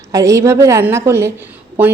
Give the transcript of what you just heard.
আর এইভাবে রান্না করলে পনির।